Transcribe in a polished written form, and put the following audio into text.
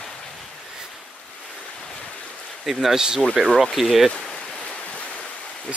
Even though this is all a bit rocky here, this